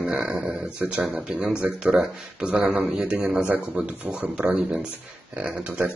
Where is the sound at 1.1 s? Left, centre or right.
Centre.